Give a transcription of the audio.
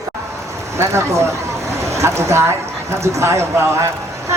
แนะนำตัว ท่านสุดท้ายท่านสุดท้ายของเราฮะ